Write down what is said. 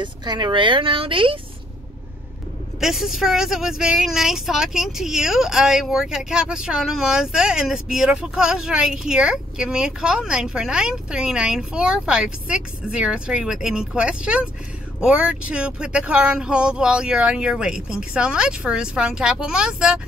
It's kind of rare nowadays. This is Firooz. It was very nice talking to you. I work at Capistrano Mazda, and this beautiful car is right here. Give me a call, 949-394-5603 with any questions or to put the car on hold while you're on your way. Thank you so much. Firooz from Capo Mazda.